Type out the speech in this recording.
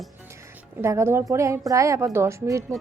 ঢাকা দেওয়ার পরে আমি প্রায় আবার 10 মিনিট মতো।